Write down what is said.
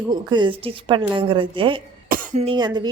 Stitch பண்ணலங்கிறது. நீங்கள் அந்த.